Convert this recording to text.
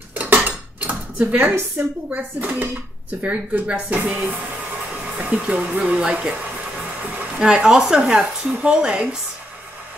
It's a very simple recipe. It's a very good recipe. I think you'll really like it. And I also have 2 whole eggs.